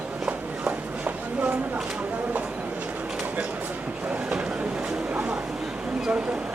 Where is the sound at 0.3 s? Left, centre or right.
Right.